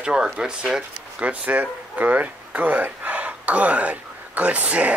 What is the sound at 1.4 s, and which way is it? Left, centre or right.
Speech, right.